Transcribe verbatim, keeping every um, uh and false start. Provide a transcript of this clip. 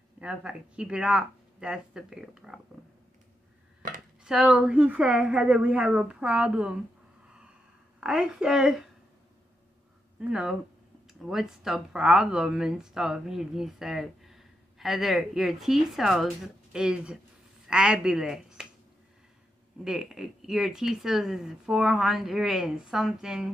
Now if I keep it up, that's the bigger problem. So he said, Heather, we have a problem. I said, no, what's the problem and stuff? He, he said, Heather, your T cells is fabulous. The, your T cells is four hundred and something.